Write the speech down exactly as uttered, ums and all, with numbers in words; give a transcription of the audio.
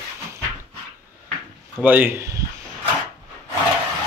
How about you?